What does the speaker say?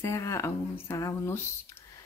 ساعة أو ساعة ونص.